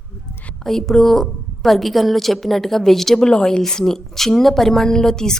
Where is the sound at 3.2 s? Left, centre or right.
Left.